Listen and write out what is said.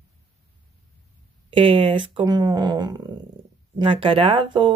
Es como nacarado.